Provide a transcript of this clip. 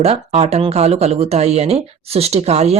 ఆటంకాలు కలుగుతాయి అని సృష్టి కార్య.